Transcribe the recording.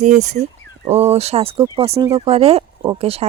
দিয়েছি। ও সাজ খুব পছন্দ করে, ওকে।